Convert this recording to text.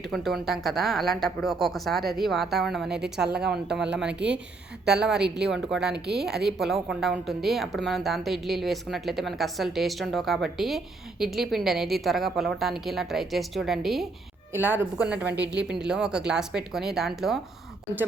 పెట్టుకుంటూ ఉంటాం కదా, అలాంటప్పుడు ఒక్కొక్కసారి అది వాతావరణం అనేది చల్లగా ఉండటం వల్ల మనకి తెల్లవారి ఇడ్లీ వండుకోవడానికి అది పులవకుండా ఉంటుంది. అప్పుడు మనం దాంతో ఇడ్లీలు వేసుకున్నట్లయితే మనకు అస్సలు టేస్ట్ ఉండవు. కాబట్టి ఇడ్లీ పిండి అనేది త్వరగా పులవటానికి ఇలా ట్రై చేసి చూడండి. ఇలా రుబ్బుకున్నటువంటి ఇడ్లీ పిండిలో ఒక గ్లాస్ పెట్టుకొని దాంట్లో కొంచెం